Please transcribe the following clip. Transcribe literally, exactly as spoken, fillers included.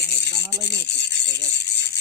दाना लगी होती।